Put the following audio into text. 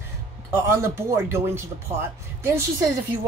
on the board go into the pot. Then she says if you